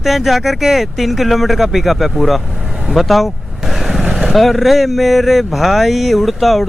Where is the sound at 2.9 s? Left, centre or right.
Centre.